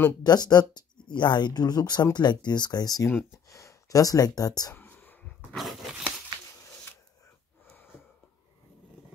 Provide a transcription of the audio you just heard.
Just that, yeah, it will look something like this, guys. You just like that.